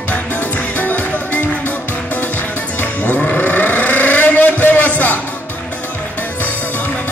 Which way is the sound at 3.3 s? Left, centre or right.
Left.